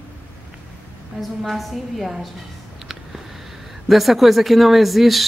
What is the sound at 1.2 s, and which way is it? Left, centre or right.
A woman's voice, centre.